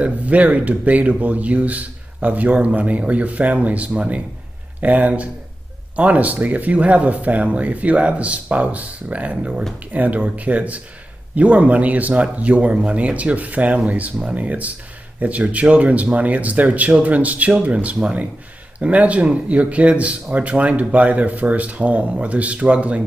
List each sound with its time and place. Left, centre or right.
0.0 s speech: right